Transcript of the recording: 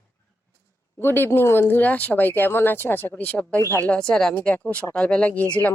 Good evening বন্ধুরা, সবাই কেমন আছো? আশা করি সবাই ভালো আছে। আর আমি দেখো সকালবেলা গিয়েছিলাম।